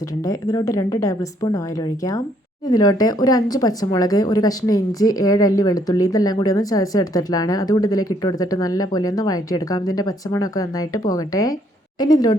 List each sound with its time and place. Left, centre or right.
0.3 s speech: centre
2.6 s speech: centre